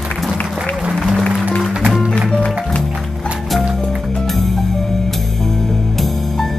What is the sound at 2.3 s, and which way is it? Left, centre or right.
Music, left.